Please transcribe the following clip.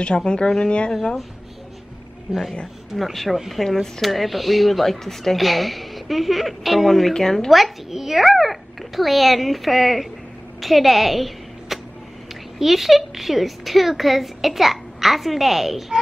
Your top one grown in yet at all? Not yet. I'm not sure what the plan is today, but we would like to stay home for one weekend. What's your plan for today? You should choose too, because it's an awesome day.